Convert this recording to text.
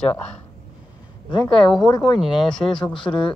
じゃあ前回大濠公園にね生息する。